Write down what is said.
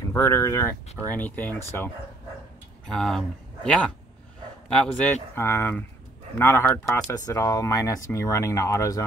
Converters or anything. So yeah, that was it. Not a hard process at all, minus me running to AutoZone.